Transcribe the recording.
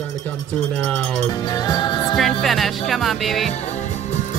Starting to come through now. Sprint finish. Come on, baby.